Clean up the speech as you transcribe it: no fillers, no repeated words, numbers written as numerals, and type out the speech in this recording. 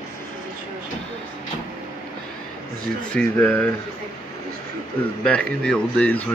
As you can see, this is back in the old days when